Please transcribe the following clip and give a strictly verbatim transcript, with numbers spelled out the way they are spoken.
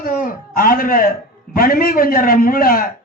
ಆದ್ರ ಬಣಮಿಗೊಂಜರ ಮುಳ್ಳ.